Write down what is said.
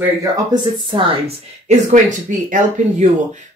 Where your opposite signs is going to be helping you.